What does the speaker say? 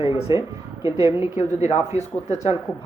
হয়ে গেছে, কিন্তু এমনি কেউ যদি রাফ ইউজ করতে চান খুব।